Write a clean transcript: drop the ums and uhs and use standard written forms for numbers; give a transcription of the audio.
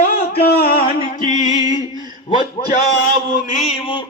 లోకానికి వచ్చావు నీవు.